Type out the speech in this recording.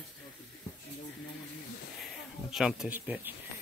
Jump this bitch.